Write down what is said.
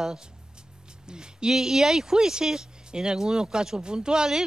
Y hay jueces, en algunos casos puntuales,